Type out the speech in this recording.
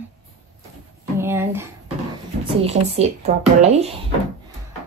And so you can see it properly.